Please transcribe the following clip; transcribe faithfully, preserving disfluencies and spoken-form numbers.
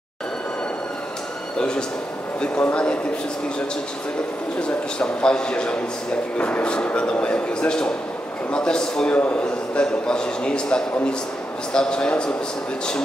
To już jest wykonanie tych wszystkich rzeczy, czy tego, to też jest jakiś tam paździerz, a nic jakiegoś, wiesz, nie wiadomo jakiego. Zresztą to ma też swoje tego, paździerz nie jest tak, on jest wystarczająco wytrzymały.